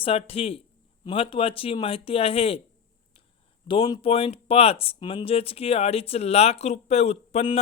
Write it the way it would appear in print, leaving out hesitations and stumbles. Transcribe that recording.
साठी महत्त्वाची माहिती आहे. 2.5 म्हणजेच की 2.5 लाख रुपये उत्पन्न.